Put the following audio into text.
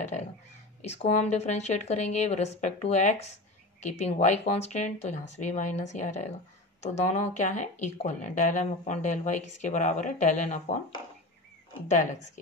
जाएगा। इसको हम डिफ्रेंशिएट करेंगे with respect to x keeping y constant, तो यहाँ से भी माइनस ही आ जाएगा। तो दोनों क्या है, इक्वल है। Del m upon del y किसके बराबर है, del n upon del x के।